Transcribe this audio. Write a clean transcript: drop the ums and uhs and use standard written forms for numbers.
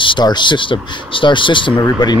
Star system. Star system, everybody.